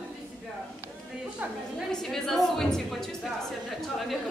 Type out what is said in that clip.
Ну так, вы себе засуньте, почувствуйте себя, да, человеком.